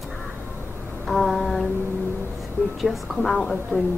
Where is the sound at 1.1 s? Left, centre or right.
Centre.